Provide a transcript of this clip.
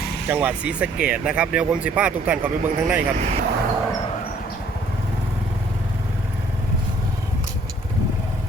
จังหวัดศรีสะเกษนะครับเดี๋ยวผมสิพาทุกท่านเข้าไปเบิ่งทางในครับ